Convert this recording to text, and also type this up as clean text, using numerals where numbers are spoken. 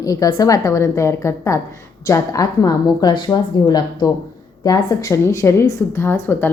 एक असं वातावरण तयार करतात ज्यात आत्मा मोकळा श्वास घेऊ लागतो. त्याच क्षणी शरीरसुद्धा स्वतःला.